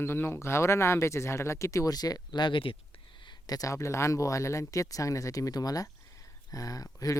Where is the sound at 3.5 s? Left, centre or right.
Left.